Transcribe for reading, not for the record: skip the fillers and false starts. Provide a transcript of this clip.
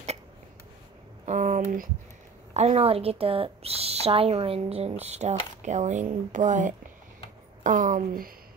I don't know how to get the sirens and stuff going, but.